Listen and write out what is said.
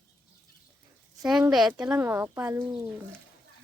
แสงแดดกำลังออกป้าลุง